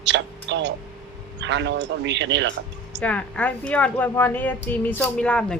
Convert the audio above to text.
ครับก็ ฮานอยก็มีแค่นี้แหละครับ จ้ะไอพี่ยอดอวยพรให้ FC มีโชคมีลาภหน่อย